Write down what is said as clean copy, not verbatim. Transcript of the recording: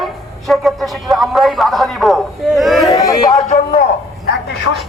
সেক্ষেত্রে সেটি আমরাই বাধা দিব। তার জন্য একটি সুষ্ঠু।